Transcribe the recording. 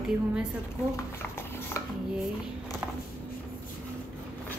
हूँ मैं सबको ये।